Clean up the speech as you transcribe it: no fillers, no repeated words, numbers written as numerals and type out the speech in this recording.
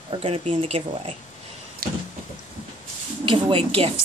are going to be in the giveaway. Giveaway gifts.